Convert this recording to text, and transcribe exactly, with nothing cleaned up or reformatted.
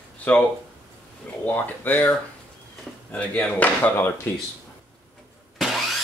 So I'm gonna lock it there, and again we'll cut another piece.